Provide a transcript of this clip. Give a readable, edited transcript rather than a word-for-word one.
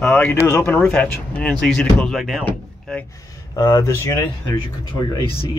All you do is open a roof hatch, and it's easy to close back down. Okay. This unit, there's your control your AC.